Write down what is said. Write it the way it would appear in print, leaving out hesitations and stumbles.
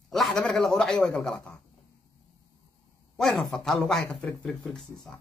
Laxda marka la qowracayo way galgalataa, way rafataa, lugahay ka firig firig firig siisaa.